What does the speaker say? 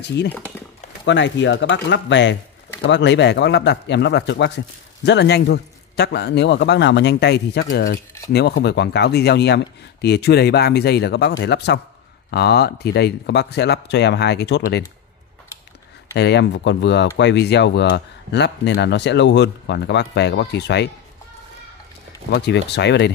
Trí này. Con này thì các bác lắp về, các bác lấy về, các bác lắp đặt, em lắp đặt cho các bác xem. Rất là nhanh thôi. Chắc là nếu mà các bác nào mà nhanh tay thì chắc nếu mà không phải quảng cáo video như em ấy thì chưa đầy 30 giây là các bác có thể lắp xong. Đó, thì đây các bác sẽ lắp cho em hai cái chốt vào đây. Đây là em còn vừa quay video vừa lắp nên là nó sẽ lâu hơn. Còn các bác về các bác chỉ xoáy, các bác chỉ việc xoáy vào đây này.